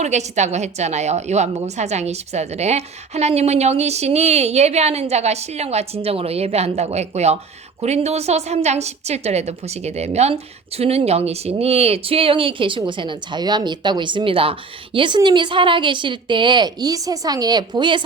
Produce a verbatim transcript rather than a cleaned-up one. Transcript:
계시다고 했잖아요. 요한복음 사 장 이십사 절에 하나님은 영이시니 예배하는 자가 신령과 진정으로 예배한다고 했고요. 고린도서 삼 장 십칠 절에도 보시게 되면 주는 영이시니 주의 영이 계신 곳에는 자유함이 있다고 있습니다. 예수님이 살아계실 때 이 세상에 보혜사